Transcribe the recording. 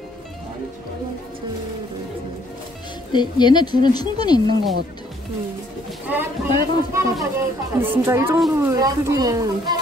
근데 얘네 둘은 충분히 있는 것 같아. 빨간 색깔. 근데 진짜 이 정도 크기는.